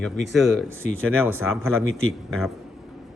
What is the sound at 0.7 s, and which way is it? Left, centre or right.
Speech, right.